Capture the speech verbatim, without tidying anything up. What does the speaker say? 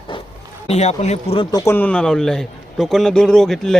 आणि हे आपण हे पूर्ण टोकन लावलेलं आहे. टोकन दोन रो घेतलेले.